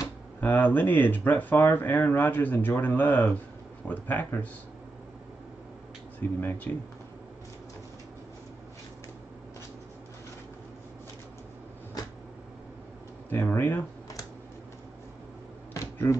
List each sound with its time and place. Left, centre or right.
0.4 s speech: left
6.1 s speech: left
13.3 s speech: left